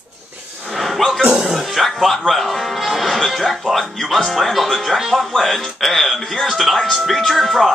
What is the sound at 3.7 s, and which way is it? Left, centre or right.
Speech, centre.